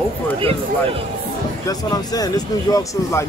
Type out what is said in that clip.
Go for it, because it's like, that's what I'm saying. This New York, so it's like.